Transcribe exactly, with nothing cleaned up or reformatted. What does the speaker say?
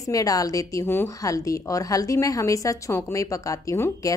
इसमें डाल देती हूँ हल्दी, और हल्दी मैं हमेशा छोंक में ही पकाती हूँ। गैस।